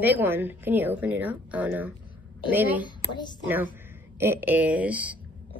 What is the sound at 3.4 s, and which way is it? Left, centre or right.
A woman's voice, centre.